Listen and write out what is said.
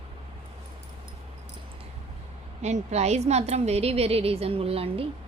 And price మాత్రం very very reasonable అండి.